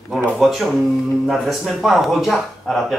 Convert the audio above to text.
Dans leur voiture, n'adressent même pas un regard à la personne.